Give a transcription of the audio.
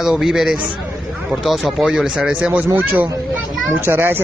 Víveres, por todo su apoyo. Les agradecemos mucho. Muchas gracias.